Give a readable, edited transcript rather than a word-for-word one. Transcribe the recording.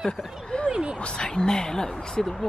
What's that in there? Look, you see the